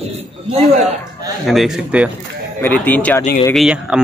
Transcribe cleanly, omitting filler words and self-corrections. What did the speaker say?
ये देख सकते हो मेरी 3 चार्जिंग रह गई है। अब।